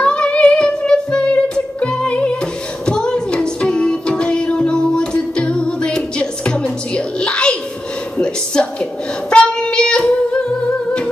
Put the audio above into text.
Life and it faded to gray. Poisonous people, they don't know what to do. They just come into your life and they suck it from you.